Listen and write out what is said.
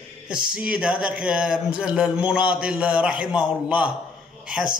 السيد هذاك المناضل رحمه الله حسن.